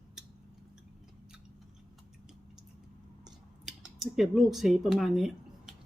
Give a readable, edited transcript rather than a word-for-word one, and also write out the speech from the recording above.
เก็บลูกสีประมาณนี้